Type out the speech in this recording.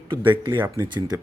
একটু দেখলেই আপনি চিনতে।